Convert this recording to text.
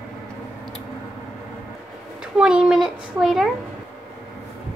20 minutes later.